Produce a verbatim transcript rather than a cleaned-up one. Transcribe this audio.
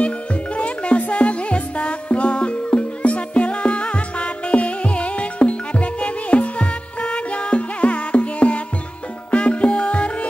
Grimis wis teko sedela maning, ebeke wis teko yo kaget. Aduh.